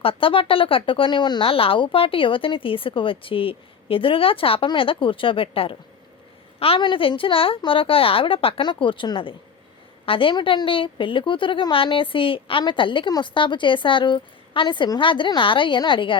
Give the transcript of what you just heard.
కొత్త బట్టలు కట్టుకొని ఉన్న లావుపాటి యువతిని తీసుకువచ్చి ఎదురుగా చాప మీద కూర్చోబెట్టారు. ఆమెను తెంచిన మరొక ఆవిడ పక్కన కూర్చున్నది. అదేమిటండి, పెళ్లి కూతురుకి మానేసి ఆమె తల్లికి ముస్తాబు చేశారు అని సింహాద్రి నారయ్యను అడిగాడు.